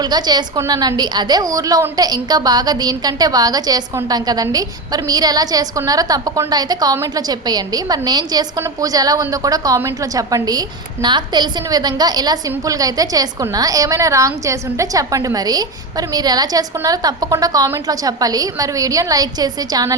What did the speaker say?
గా చేసుకున్నానండి. అదే ఊర్లో ఉంటే ఇంకా బాగా దీనికంటే బాగా చేసుకుంటాం కదండి. మరి మీరు ఎలా చేసుకున్నారో తప్పకుండా అయితే కామెంట్లో చెప్పేయండి. మరి నేను చేసుకున్న పూజ ఎలా ఉందో కూడా కామెంట్లో చెప్పండి. నాకు తెలిసిన విధంగా ఇలా సింపుల్గా అయితే చేసుకున్నా. ఏమైనా రాంగ్ చేసుంటే చెప్పండి. మరి మీరు ఎలా చేసుకున్నారో తప్పకుండా కామెంట్లో చెప్పాలి. మరి వీడియోని లైక్ చేసి ఛానల్.